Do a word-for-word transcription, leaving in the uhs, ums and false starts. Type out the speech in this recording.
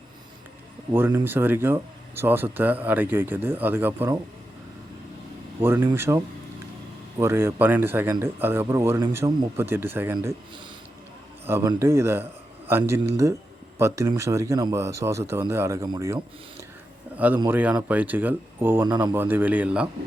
ஒரு நிமிஷம் வரைக்கும் சுவாசத்தை அடக்கி வைக்கிறது. அதுக்கப்புறம் ஒரு நிமிஷம் ஒரு பன்னெண்டு செகண்டு, அதுக்கப்புறம் ஒரு நிமிஷம் முப்பத்தி எட்டு செகண்டு அப்படின்ட்டு இதை அஞ்சுலேருந்து பத்து நிமிஷம் வரைக்கும் நம்ம சுவாசத்தை வந்து அடக்க முடியும். அது முறையான பயிற்சிகள் ஒவ்வொன்றா நம்ம வந்து வெளியிடலாம்.